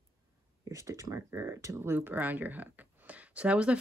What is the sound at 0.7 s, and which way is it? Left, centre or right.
Speech, right.